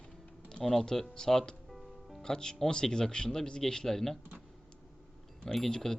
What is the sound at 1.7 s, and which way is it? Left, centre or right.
Music, centre.